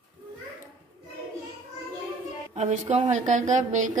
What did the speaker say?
अब इसको हम हल्का हल्का बेल कर।